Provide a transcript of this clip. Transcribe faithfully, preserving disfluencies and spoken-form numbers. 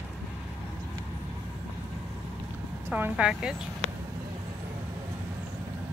Towing package.